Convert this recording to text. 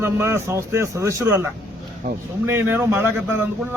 ನಮ್ಮ ಸಂಸ್ಥೆಯ ಸದಸ್ಯರು ಅಲ್ಲ. ಸುಮ್ಮನೆ ಏನೇನೋ ಮಾಡಕತ್ತಾರ ಅಂದ್ಕೊಂಡು.